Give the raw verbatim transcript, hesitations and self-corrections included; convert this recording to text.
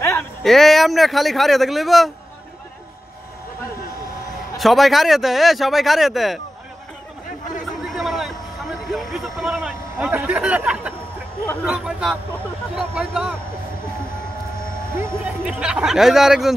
এ এমনে খালি খারিয়ে দেখলিব, সবাই খারিয়ে দে, এ সবাই খারিয়ে দে। এই যে আরেকজন।